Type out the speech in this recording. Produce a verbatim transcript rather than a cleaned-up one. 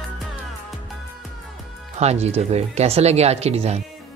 हाँ जी, तो फिर कैसे लगे आज के डिज़ाइन?